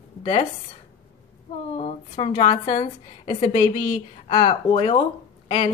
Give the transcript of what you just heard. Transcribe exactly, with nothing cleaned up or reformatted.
This, oh, it's from Johnson's. It's a baby uh, oil, and